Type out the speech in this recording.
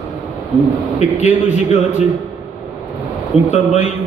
Um pequeno gigante com tamanho.